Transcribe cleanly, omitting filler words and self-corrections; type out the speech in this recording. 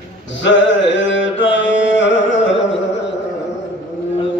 Zainab.